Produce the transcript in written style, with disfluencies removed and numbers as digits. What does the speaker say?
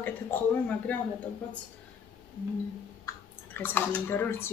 ვაკეთებ ხოლმე, მაგრამ რატომღაც დღეს არ მინდა რომ.